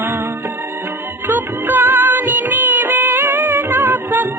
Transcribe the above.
చుక్కాని నీవే నా.